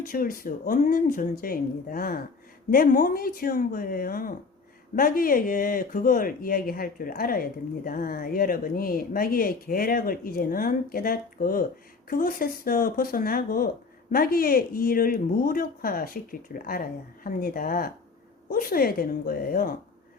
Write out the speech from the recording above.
지을 수 없는 존재입니다. 내 몸이 지은 거예요. 마귀에게 그걸 이야기할 줄 알아야 됩니다. 여러분이 마귀의 계략을 이제는 깨닫고 그것에서 벗어나고 마귀의 일을 무력화시킬 줄 알아야 합니다. 웃어야 되는 거예요.